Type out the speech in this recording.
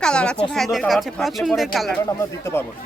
Colour আছে ভাইদের কাছে, পছন্দের কালার আমরা দিতে পারবো।